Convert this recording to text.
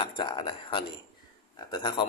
รักจ๋านะ honey แต่ถ้าความ